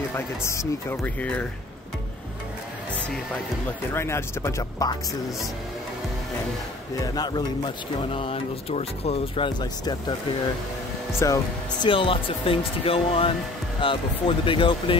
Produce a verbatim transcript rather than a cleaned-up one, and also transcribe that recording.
If I could sneak over here, see if I can look in. Right now, just a bunch of boxes and yeah, not really much going on. Those doors closed right as I stepped up here. So still lots of things to go on uh, before the big opening.